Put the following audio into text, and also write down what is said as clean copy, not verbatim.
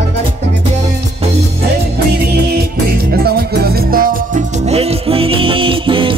La carita que tiene el cuirique. Está muy curiosito. El cuirique.